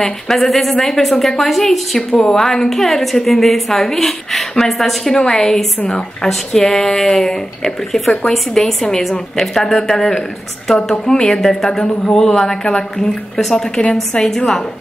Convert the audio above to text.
Mas às vezes dá a impressão que é com a gente, tipo, ah, não quero te atender, sabe? Mas acho que não é isso, não. Acho que é porque foi coincidência mesmo. Deve estar dando, tô com medo, deve estar dando rolo lá naquela clínica, o pessoal tá querendo sair de lá.